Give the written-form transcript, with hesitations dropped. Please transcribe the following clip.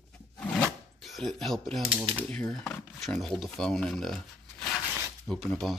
Cut it, help it out a little bit here. I'm trying to hold the phone and open a box.